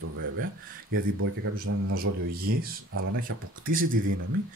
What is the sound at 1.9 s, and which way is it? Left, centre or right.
Speech, right.